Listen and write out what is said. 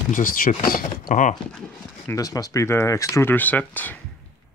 Just shit. Aha. And this must be the extruder set.